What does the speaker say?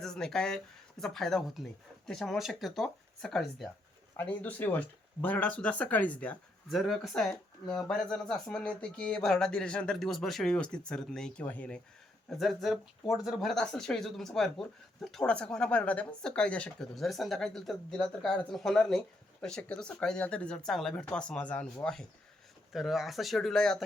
नाही, काय त्याचा फायदा होत नाही. त्याच्यामुळे शक्यतो सकाळीच द्या. आणि दुसरी गोष्ट, भरडासुद्धा सकाळीच द्या. जर कसं आहे, बऱ्याच जणांचं असं म्हणणं येतं की भरडा दिल्याच्यानंतर दिवसभर शेळी व्यवस्थित चरत नाही किंवा हे नाही. जर जर पोट जर भरत असेल शेळीचं तुमचं भरपूर, तर थोडासा कोणा भरडा द्या, पण सकाळी द्या शक्यतो. जर संध्याकाळी दिला तर काय अडचण होणार नाही, पण शक्यतो सकाळी दिला तर रिझल्ट चांगला भेटतो, असं माझा अनुभव आहे. तर असं शेड्यूल आहे आता.